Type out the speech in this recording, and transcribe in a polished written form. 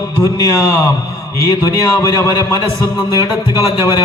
ഈ ദുനിയാവിനെ അവരെ മനസ്സിൽ നിന്ന് എടുത്തു കളഞ്ഞവരാണ്.